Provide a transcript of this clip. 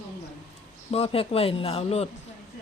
บ่แพ็คไว้นั่นล่ะเอาโลด